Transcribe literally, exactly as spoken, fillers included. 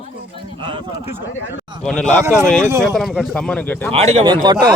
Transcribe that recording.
వాడిని లాక్కోపోయి సీతలమ్మ కట్టి సమ్మానం కట్టి. ఆడిగా. కొట్టం.